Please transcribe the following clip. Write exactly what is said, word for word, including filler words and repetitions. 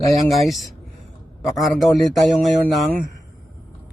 Ayan guys, pakarga ulit tayo ngayon ng.